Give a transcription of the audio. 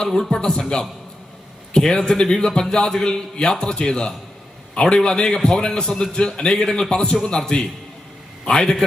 ഉൾപ്പെട്ട സംഘം കേരളത്തിന്റെ വിവിധ പഞ്ചായത്തുകളിൽ യാത്ര ചെയ്ത് അവിടെയുള്ള അനേക ഭവനങ്ങൾ സന്ദർശിച്ച് അനേകയിടങ്ങൾ പരസ്യവും നടത്തി. ആയിരക്കണക്കിന്.